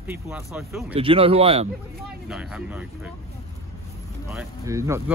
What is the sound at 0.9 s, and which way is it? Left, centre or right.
Speech, centre.